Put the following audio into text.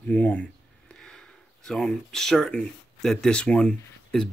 Warm. So I'm certain that this one is